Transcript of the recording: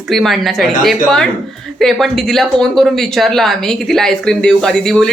Ice cream आणण्यासाठी. ते पण दीदीला फोन करून विचारलं आम्ही की तिला आईस्क्रीम देऊ का? दीदी बोलली.